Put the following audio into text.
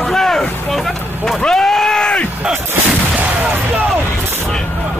Right! Let's go!